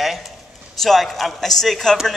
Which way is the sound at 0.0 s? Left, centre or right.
Centre.